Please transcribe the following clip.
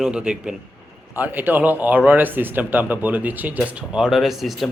দেখবেন। আর এটা হলো অর্ডারের সিস্টেমটা আমরা বলে দিচ্ছি, জাস্ট অর্ডারের সিস্টেম।